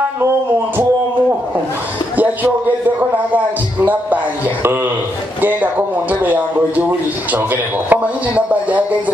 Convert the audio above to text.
N'omuntu omu yakyogeddeko naga nti Nabbanja, gendako mu ntebe yange ogiwulire. Kyogereko. Omanyi nti Nabbanja yagenze.